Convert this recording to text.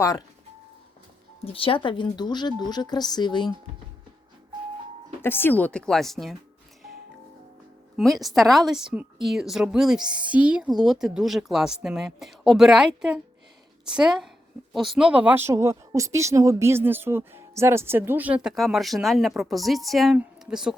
Пар. Дівчата, він дуже-дуже красивий. Та всі лоти класні. Ми старались і зробили всі лоти дуже класними. Обирайте, це основа вашого успішного бізнесу. Зараз це дуже така маржинальна пропозиція. Високо.